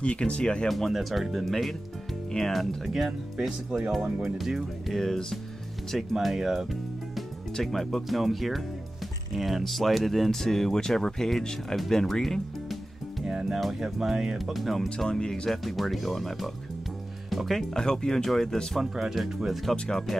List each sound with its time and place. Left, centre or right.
0.0 s speech: left
0.7 s speech: centre
3.1 s speech: centre
4.9 s speech: centre
6.1 s speech: centre
13.3 s music: centre
13.7 s speech: centre
15.0 s speech: centre
15.6 s speech: centre
17.5 s speech: centre
18.8 s speech: centre
19.7 s speech: centre